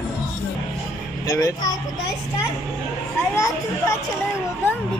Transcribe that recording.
Evet. Arkadaşlar, hayvan tüm parçaları buldum. Bir